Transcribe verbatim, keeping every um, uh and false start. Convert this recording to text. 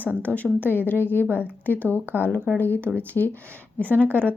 సంతోషంతో ఎదురేగి భక్తితో కాళ్ళు కడిగి తుడిచి విసనకర్రతో.